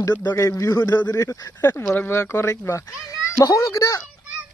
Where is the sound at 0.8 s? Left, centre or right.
Left.